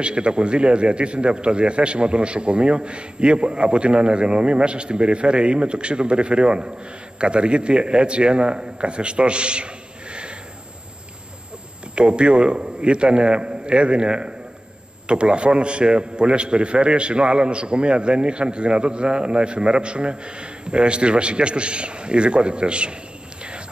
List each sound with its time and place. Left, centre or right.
0.0 s a man's voice: right
11.9 s a man's voice: right